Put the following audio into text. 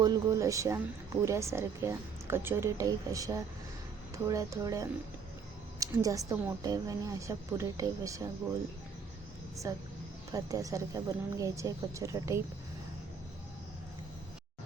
गोल गोल अशा पुऱ्यासारख्या कचोरी टाईप अशा थोड्या थोड्या, जास्त मोठ्या पण अशा पुरी टाईप अशा गोल चपात्यासारख्या बनवून घ्यायच्या कचोऱ्या टाईप.